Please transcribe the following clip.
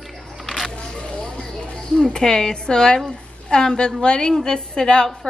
Okay, so I've been letting this sit out for